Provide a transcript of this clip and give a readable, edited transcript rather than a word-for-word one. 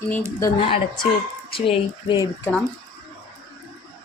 ഇനി ഇതൊന്ന് അടച്ച് വെച്ച് വേവിക്കണം.